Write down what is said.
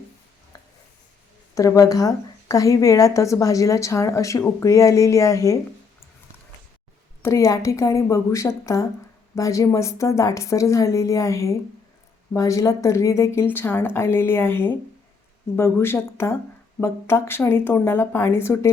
तर बघा, काही वेळातच भाजीला छान अशी उकळी आलेली आहे. तर या ठिकाणी बघू शकता, भाजी मस्त दाटसर झालेली आहे. भाजीला तर्री देखील छान आलेली आहे. बघू शकता, बघता क्षणी तोंडाला पाणी सुटेल.